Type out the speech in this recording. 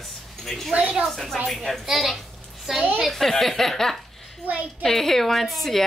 Make sure you send something heavy for him. He wants, yeah.